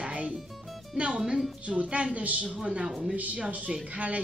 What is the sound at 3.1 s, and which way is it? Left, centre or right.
Speech, right.